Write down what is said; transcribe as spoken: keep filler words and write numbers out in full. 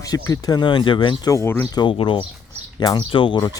육십 피트는 이제 왼쪽 오른쪽으로 양쪽으로.